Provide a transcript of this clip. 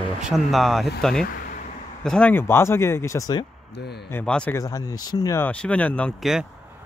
하셨나 했더니 사장님 마석에 계셨어요? 네. 예, 마석에서 한 10년, 10여 년 넘게.